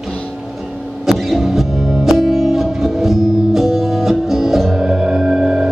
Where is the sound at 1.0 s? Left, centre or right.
Centre.